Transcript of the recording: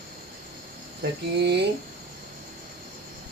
Saki.